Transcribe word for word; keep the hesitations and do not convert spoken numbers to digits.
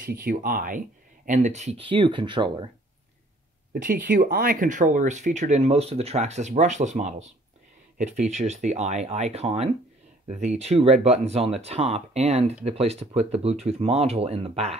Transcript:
T Q I and the T Q controller. The T Q I controller is featured in most of the Traxxas brushless models. It features the eye icon, the two red buttons on the top, and the place to put the Bluetooth module in the back.